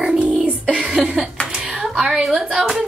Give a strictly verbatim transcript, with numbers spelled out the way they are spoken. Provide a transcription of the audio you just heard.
Hermes. All right, let's open